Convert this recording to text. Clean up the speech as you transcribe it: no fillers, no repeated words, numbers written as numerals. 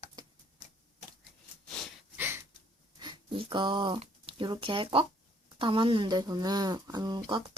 이거 이렇게 꽉 담았는데 저는 안 꽉.